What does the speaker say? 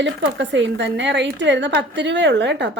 വലുപ്പമൊക്കെ same തന്നെ. Rate വരുന്നത് 10 രൂപയേ ഉള്ളൂ കേട്ടോ.